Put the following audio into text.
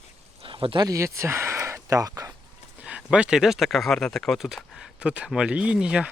Вода лється так. Бачите, йдеш така гарна, така отут тут молінія.